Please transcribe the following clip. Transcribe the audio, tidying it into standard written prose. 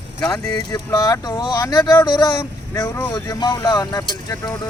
Gandhiji Plato అనేటోడురా, Nehruji Maulana పిలిచేటోడు.